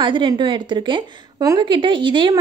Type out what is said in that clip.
அது ரெண்டும் எடுத்திருக்கேன். உங்ககிட்ட இதே